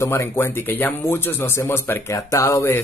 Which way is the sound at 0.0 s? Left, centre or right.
Left.